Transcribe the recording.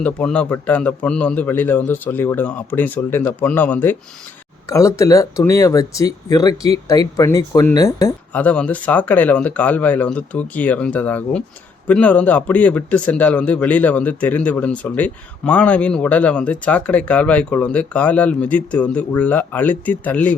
இந்த பொண்ணை விட்டு அந்த பொண்ணு வந்து வெளியில் வந்து சொல்லிவிடும் அப்படின்னு சொல்லிட்டு இந்த பொண்ணை வந்து கழுத்தில் துணியை வச்சு இறுக்கி டைட் பண்ணி கொன்று அதை வந்து சாக்கடையில் வந்து கால்வாயில் வந்து தூக்கி எறிந்ததாகவும், பின்னர் வந்து அப்படியே விட்டு சென்றால் வந்து வெளியில் வந்து தெரிந்து விடுன்னு சொல்லி மாணவியின் உடலை வந்து சாக்கடை கால்வாய்க்குள் வந்து காலால் மிதித்து வந்து உள்ள அழுத்தி தள்ளி.